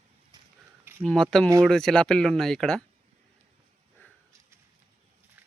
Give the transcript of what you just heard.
మొత్తం 3 చిలాపిల్లు ఉన్నాయి ఇక్కడ.